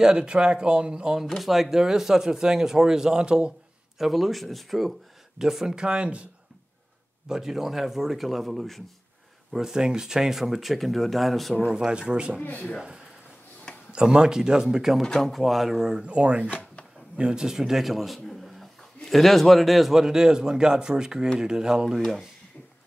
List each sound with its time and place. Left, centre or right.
0.0 s speech: centre
4.0 s speech: centre
5.4 s speech: centre
7.2 s speech: centre
9.5 s speech: centre
11.6 s speech: centre
12.4 s speech: left
13.9 s speech: centre
15.0 s speech: centre; by 16.4 s right
16.4 s drawer open or close: left
17.2 s a man's voice: centre